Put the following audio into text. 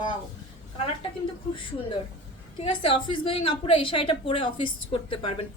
Wow, কালারটা কিন্তু খুব সুন্দর, ঠিক আছে? অফিস গোয়িং আপুরা এই শাড়িটা পরে অফিস করতে পারবেন।